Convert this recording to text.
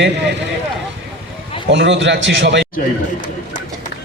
অনুরোধ রাখছি সবাই। চাইব।